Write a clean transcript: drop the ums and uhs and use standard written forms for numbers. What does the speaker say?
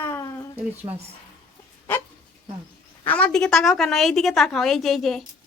ইলিশ মাছ। আমার দিকে তাকাও কেন? এই দিকে তাকাও, এই যে এই যে।